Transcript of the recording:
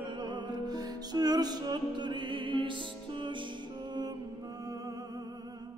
Sur ce triste chemin.